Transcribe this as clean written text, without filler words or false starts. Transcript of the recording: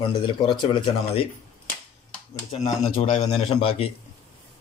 അതുകൊണ്ട് ഇതിൽ കുറച്ച് വെളിച്ചെണ്ണ മതി. വെളിച്ചെണ്ണ ഒന്ന് ചൂടായി വന്നതിന് ശേഷം ബാക്കി.